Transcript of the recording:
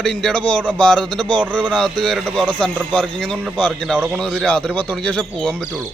ഇന്ത്യയുടെ ബോർഡർ, ഭാരതത്തിന്റെ ബോർഡർ ഇതിനകത്ത് കയറിയിട്ട് അവിടെ സെൻട്രൽ പാർക്കിംഗ് എന്ന് പറഞ്ഞ പാർക്കിംഗ് അവിടെ കൊണ്ട് നിർത്തി രാത്രി 10 മണിക്ക് ശേഷം പോകാൻ പറ്റുള്ളൂ.